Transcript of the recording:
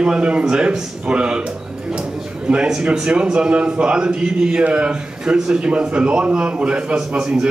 Jemandem selbst oder einer Institution, sondern für alle die, die kürzlich jemanden verloren haben oder etwas, was ihnen sehr